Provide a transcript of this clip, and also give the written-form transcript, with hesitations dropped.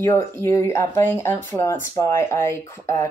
You are being influenced by a